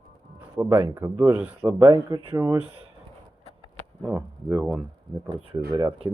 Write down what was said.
Слабенько, дуже слабенько чомусь. Ну, двигун не працює, зарядки.